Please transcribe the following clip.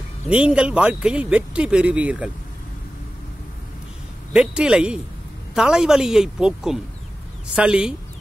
நீங்கள் வாழ்க்கையில் வெற்றி பெறுவீர்கள். வெற்றிலை தலைவலியை போக்கும். சளி,